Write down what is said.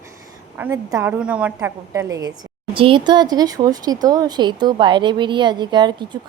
মানে দারুণ আমার ঠাকুরটা লেগেছে। যেহেতু আজকে ষষ্ঠী, তো সেই তো বাইরে বেরিয়ে আজকে আর কিছু।